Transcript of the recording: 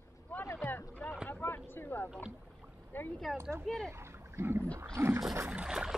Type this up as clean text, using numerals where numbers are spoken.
One of those. I brought two of them. There you go. Go get it.